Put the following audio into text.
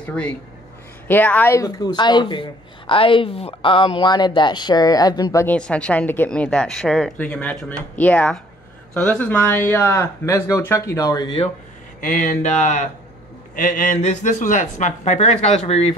3. Yeah, I've wanted that shirt. I've been bugging Sunshine to get me that shirt. So you can match with me? Yeah. So this is my Mezco Chucky doll review, and this was at my parents got this for me.